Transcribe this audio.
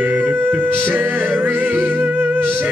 Sherry.